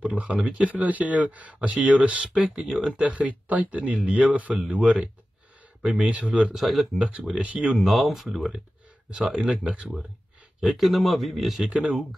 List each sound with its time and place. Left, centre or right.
0.0 s speech: right
6.5 s speech: centre
7.0 s speech: right
7.7 s speech: centre
9.1 s speech: right
10.8 s speech: centre
11.7 s speech: right